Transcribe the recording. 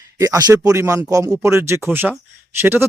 এই আঁশের পরিমাণ কম, উপরের যে খোসা সেটা তো।